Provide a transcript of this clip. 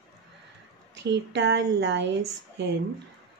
Theta lies in.